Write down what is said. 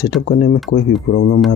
Setup करने में कोई भी प्रॉब्लम।